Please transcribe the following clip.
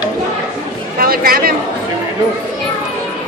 Bella, grab him.